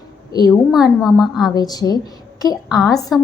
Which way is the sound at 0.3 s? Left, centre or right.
Centre.